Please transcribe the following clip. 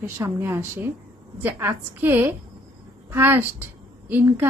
সামনে আসে যে আজকে ফার্স্ট ইনকাম।